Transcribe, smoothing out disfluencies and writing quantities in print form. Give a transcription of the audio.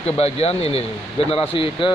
Ke bagian ini, generasi ke.